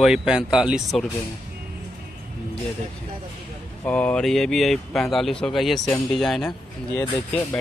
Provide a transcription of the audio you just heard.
वही 4500 रुपये में, ये देखिए। और ये भी यही 4500 का, ये सेम डिज़ाइन है। ये देखिए।